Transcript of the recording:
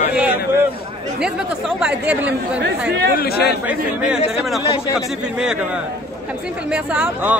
نسبة الصعوبة قد إيه بالامتحان؟ كله شايل 40% تقريبا، ممكن 50% كمان. 50% صعب؟ آه.